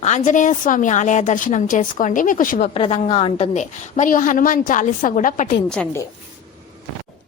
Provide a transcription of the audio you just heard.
ఆంజనేయ స్వామి ఆలయ దర్శనం చేసుకోండి, మీకు శుభప్రదంగా ఉంటుంది. మరియు హనుమాన్ చాలీసా కూడా పఠించండి.